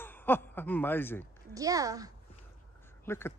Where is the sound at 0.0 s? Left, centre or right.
Centre.